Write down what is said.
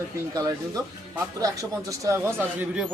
Pink colour কিন্তু মাত্র 150 টাকা গজ। আজকে ভিডিও।